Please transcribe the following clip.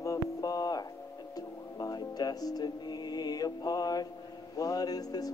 Afar and tore my destiny apart. What is this?